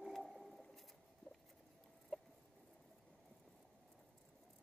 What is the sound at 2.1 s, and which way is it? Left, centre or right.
Chicken, centre.